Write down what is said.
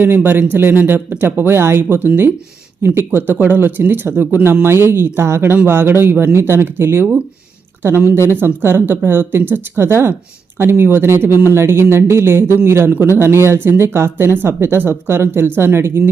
నేను భరించలేనని చెప్పబోయి ఆగిపోతుంది. ఇంటికి కొత్త కోడలు వచ్చింది, చదువుకున్న అమ్మాయి, ఈ తాగడం వాగడం ఇవన్నీ తనకు తెలియవు, తన ముందైనా సంస్కారంతో ప్రవర్తించవచ్చు కదా అని మీ వదినైతే మిమ్మల్ని అడిగిందండి. లేదు, మీరు అనుకున్నది అనేయాల్సిందే, కాస్తైనా సభ్యత సంస్కారం తెలుసా అని అడిగింది.